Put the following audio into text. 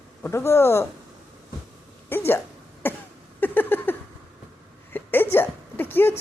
ওটা গো, এই যা, এই যা, এটা কি হচ্ছে?